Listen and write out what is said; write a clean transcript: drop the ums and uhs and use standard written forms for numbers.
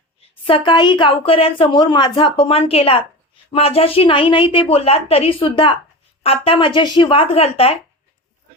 सकाळी गावकऱ्यांसमोर माझा अपमान केलात, माझ्याशी नाही नाही ते बोललात, तरी सुद्धा आता माझ्याशी वाद घालताय.